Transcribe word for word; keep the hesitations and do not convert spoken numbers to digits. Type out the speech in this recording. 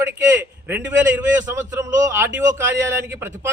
ఇప్పటికే రెండు వేల ఇరవై సంవత్సరంలో ఆర్డీఓ కార్యాలయానికి ప్రతిపాదన.